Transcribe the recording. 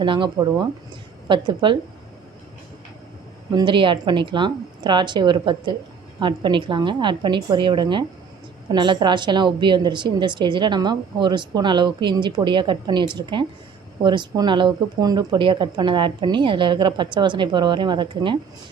தாங்க போடுவோம். 10 பல் முந்திரி ஆட் பண்ணிக்கலாம். திராட்சை ஒரு 10 ஆட் பண்ணிக்கலாங்க. ஆட் பண்ணி பொரிய விடுங்க. இப்போ நல்லா திராட்சையெல்லாம் உப்பி வந்துருச்சு. இந்த ஸ்டேஜில் நம்ம ஒரு ஸ்பூன் அளவுக்கு இஞ்சி பொடியாக கட் பண்ணி வச்சுருக்கேன். ஒரு ஸ்பூன் அளவுக்கு பூண்டு பொடியாக கட் பண்ணதை ஆட் பண்ணி அதில் இருக்கிற பச்சை வாசனை போகிற வரையும் வதக்குங்க.